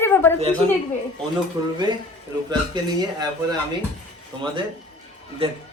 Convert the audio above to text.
বাবারে, খুশি দেখবে। অনু খুলবে রূপরাজকে নিয়ে, এরপরে আমি তোমাদের দেখ।